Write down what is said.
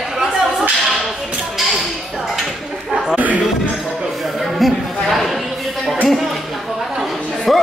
Ele só faz isso, ó.